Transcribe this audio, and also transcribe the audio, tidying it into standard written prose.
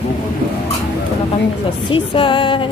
Ito na kami sa seaside.